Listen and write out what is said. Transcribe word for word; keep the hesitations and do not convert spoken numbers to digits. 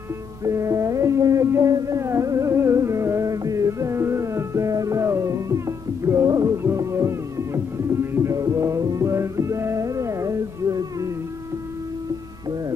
నిరంతరం. వినవమ్మ సరస్వతి.